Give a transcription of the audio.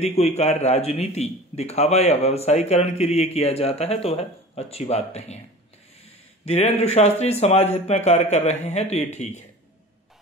यदि कोई कार्य राजनीति, दिखावा या व्यवसायीकरण के लिए किया जाता है तो वह अच्छी बात नहीं है। धीरेन्द्र शास्त्री समाज हित में कार्य कर रहे हैं तो ये ठीक है।